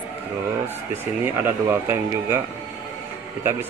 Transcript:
Terus di sini ada dual time juga. Kita bisa